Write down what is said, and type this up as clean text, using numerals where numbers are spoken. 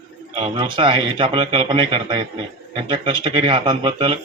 व्यवसाय आहे याची आपल्याला कल्पनाही करता येत नाही. त्यांच्या कष्टकरी हातांबद्दल.